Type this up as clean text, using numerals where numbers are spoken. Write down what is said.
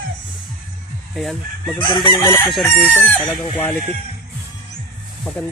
Ayan, magaganda yung manok ni Sir Jason. Talagang quality. Maganda.